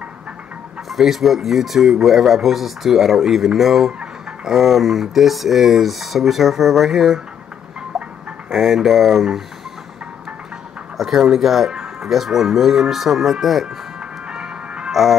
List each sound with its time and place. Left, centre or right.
0.8 s speech: centre
7.9 s music: centre
8.5 s speech: centre
11.0 s speech: centre
14.3 s music: centre
14.9 s music: centre